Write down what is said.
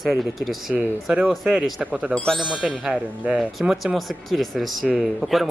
整理できるし、それを整理したことでお金も手に入るんで、気持ちもすっきりするし、心も。